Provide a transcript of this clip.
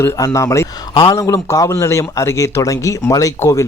அண்ணாமலை ஆலங்குளம் காவல் நிலையம் அருகே தொடங்கி மலைக்கோவில்.